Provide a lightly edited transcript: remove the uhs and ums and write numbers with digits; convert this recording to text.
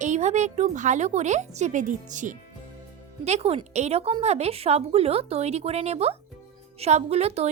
এইভাবে একটু ভালো করে চেপে দিচ্ছি। দেখুন, এইরকমভাবে সবগুলো তৈরি করে নেব। সবগুলো তৈরি।